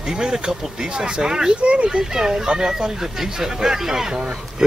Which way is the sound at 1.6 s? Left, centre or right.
Right.